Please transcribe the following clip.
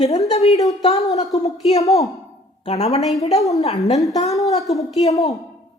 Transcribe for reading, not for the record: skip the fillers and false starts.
பிறந்த வீடு தான் உனக்கு முக்கியமோ? கணவனை விட உன் அண்ணன் தான் உனக்கு முக்கியமோ?